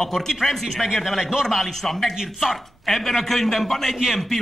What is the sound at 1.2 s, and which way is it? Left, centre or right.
Speech, centre.